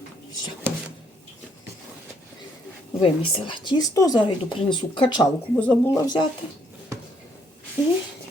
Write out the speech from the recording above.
Все. Вимісила тісто, зараз йду принесу качалку, бо забула взяти. І